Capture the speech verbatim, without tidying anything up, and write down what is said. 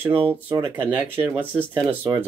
Sort of connection. What's this Ten of Swords?